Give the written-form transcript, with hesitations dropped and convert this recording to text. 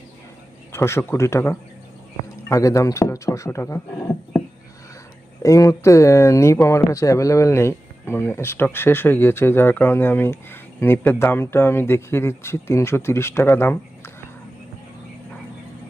620 টাকা, আগে দাম ছিল 600 টাকা। এই মুহূর্তে নিপ আমার কাছে অ্যাভেলেবেল নেই, মানে স্টক শেষ হয়ে গিয়েছে, যার কারণে আমি নিপের দামটা আমি দেখিয়ে দিচ্ছি। 330 টাকা দাম।